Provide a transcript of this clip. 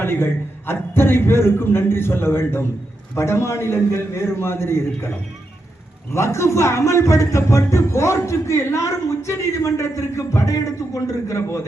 அத்தனை பேருக்கும் நன்றி சொல்ல வேண்டும். வடமாநிலங்கள் வேறு மாதிரி இருக்கலாம். வக்ஃப் அமல்படுத்தப்பட்டு கோர்ட்டுக்கு எல்லாரும் உச்ச நீதிமன்றத்திற்கு படையெடுத்துக் கொண்டிருக்கிற போது.